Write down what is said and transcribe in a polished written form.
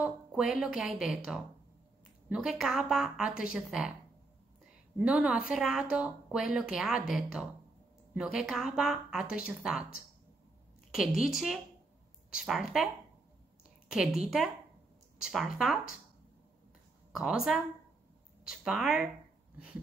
Quello che hai detto. Nuk e kapa atë që the. Non ho afferrato quello che ha detto. Nuk e kapa atë që thatë. Che dici? Çfarë the? Che dite? Çfarë thatë? Cosa? Çfarë?